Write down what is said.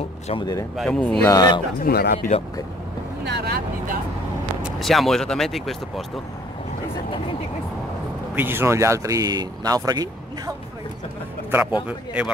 Facciamo vedere? Facciamo una rapida. Okay. Una rapida. Siamo esattamente in questo posto. Esattamente in questo posto. Qui ci sono gli altri naufraghi. Naufraghi. Tra poco. E